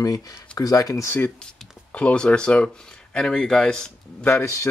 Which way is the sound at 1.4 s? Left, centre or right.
Centre.